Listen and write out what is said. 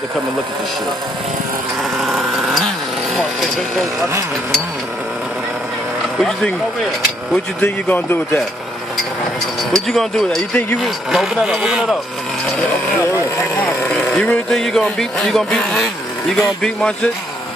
To come and look at this shit. What you think? What you think you're gonna do with that? What you gonna do with that? You think you really open that up? Open that up. Yeah. You really think you're gonna beat my shit?